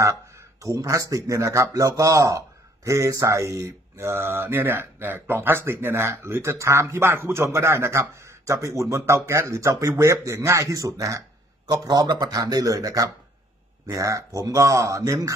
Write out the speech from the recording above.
ถุงพลาสติกเนี่ยนะครับแล้วก็เทใส่ เนี่ยกล่องพลาสติกเนี่ยนะฮะหรือจะชามที่บ้านคุณผู้ชมก็ได้นะครับจะไปอุ่นบนเตาแก๊สหรือจะไปเวฟเนี่ยง่ายที่สุดนะฮะก็พร้อมรับประทานได้เลยนะครับ เนี่ยฮะผมก็เน้น